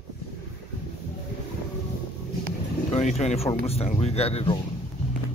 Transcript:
2024 Mustang, we got it all.